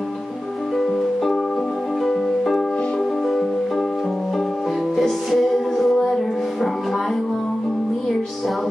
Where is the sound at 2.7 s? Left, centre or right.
Centre.